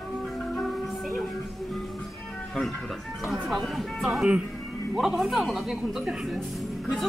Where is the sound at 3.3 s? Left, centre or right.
Centre.